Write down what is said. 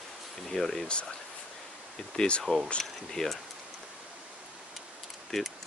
In here inside, in these holes in here.